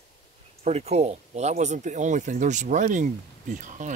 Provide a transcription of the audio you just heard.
Pretty cool. Well, that wasn't the only thing. There's writing behind.